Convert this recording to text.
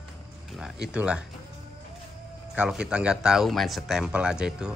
Nah, itulah. Kalau kita nggak tahu main setempel aja itu.